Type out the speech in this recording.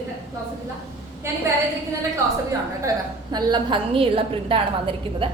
Close-up ഇല്ല. ഞാൻ ഈ വേറെ ഇരിക്കുന്നതിന്റെ ക്ലോസപ്പ് ആണ് കേട്ടോ. ഇത് നല്ല ഭംഗിയുള്ള പ്രിന്റാണ് വന്നിരിക്കുന്നത്.